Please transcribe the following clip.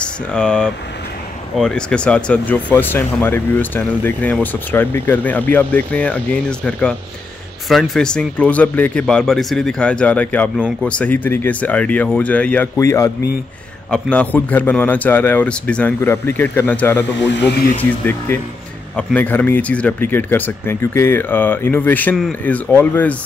और इसके साथ साथ जो फर्स्ट टाइम हमारे व्यूअर्स चैनल देख रहे हैं, वो सब्सक्राइब भी कर दें। अभी आप देख रहे हैं अगेन इस घर का front facing close up लेके बार बार इसीलिए दिखाया जा रहा है कि आप लोगों को सही तरीके से आइडिया हो जाए, या कोई आदमी अपना खुद घर बनवाना चाह रहा है और इस डिज़ाइन को रेप्लिकेट करना चाह रहा है, तो वो भी ये चीज़ देख के अपने घर में ये चीज़ रेप्लिकेट कर सकते हैं, क्योंकि innovation is always.